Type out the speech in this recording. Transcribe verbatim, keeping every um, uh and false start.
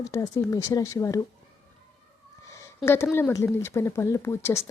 రాశి మేషరాశి వారు గతంలో మొదలు నిలిచిపోయిన పనులు పూర్తి చేస్తారు.